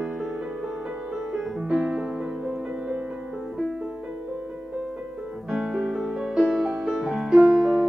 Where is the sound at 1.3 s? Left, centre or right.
Centre.